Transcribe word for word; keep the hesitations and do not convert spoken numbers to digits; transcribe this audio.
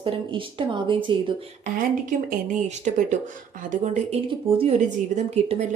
പരസ്പരം ഇഷ്ടമാവുകയും ചെയ്തു. ആൻറ്റിക്കും എന്നെ ഇഷ്ടപ്പെട്ടു. അതുകൊണ്ട് എനിക്ക് പുതിയൊരു ജീവിതം കിട്ടുമല്ലോ.